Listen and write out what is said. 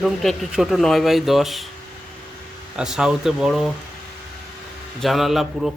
রুমটা একটু ছোট, 9 বাই 10, আর সাউথে বড় জানালা, পুরো।